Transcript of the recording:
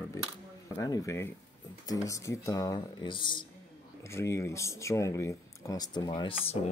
But anyway, this guitar is really strongly customized, so.